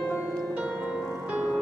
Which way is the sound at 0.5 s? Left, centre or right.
Centre.